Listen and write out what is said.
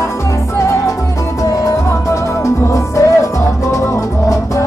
Quem sempre lhe deu a mão, você pagou.